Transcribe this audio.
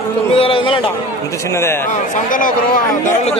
9500 అంట. ఇంత చిన్నదే. సంతలో ఒక ధరలు.